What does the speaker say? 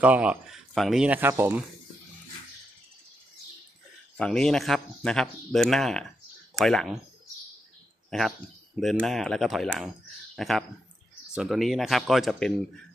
ก็ฝั่งนี้นะครับผม ฝั่งนี้นะครับเดินหน้าถอยหลัง นะครับ เดินหน้าแล้วก็ถอยหลังนะครับ ส่วนตัวนี้นะครับก็จะเป็น